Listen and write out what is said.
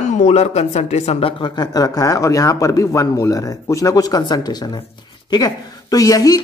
Molar concentration रखा है और यहां पर भी 1 मोलर है, कुछ ना कुछ कंसंट्रेशन है, ठीक है। तो यही